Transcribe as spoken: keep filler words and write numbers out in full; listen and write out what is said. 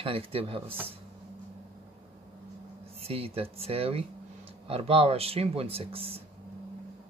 إحنا نكتبها بس، ثيتا تساوي أربعة وعشرين point six.